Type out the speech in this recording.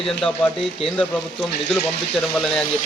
Janata party కేంద్ర ప్రభుత్వం నిధులు పంపించడం వల్లనే అని చెప్పి.